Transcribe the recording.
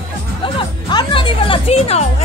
I'm not even Latino.